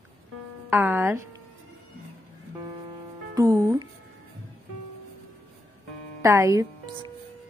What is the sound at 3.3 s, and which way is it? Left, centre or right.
Speech, centre.